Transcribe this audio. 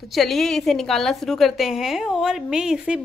तो चलिए इसे निकालना शुरू करते हैं और मैं इसे।